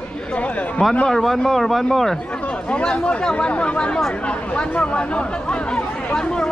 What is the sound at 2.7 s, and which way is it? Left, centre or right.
Speech, left.